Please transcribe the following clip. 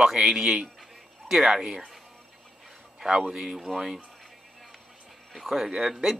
Fucking 88. Get out of here. Cowboys 81. They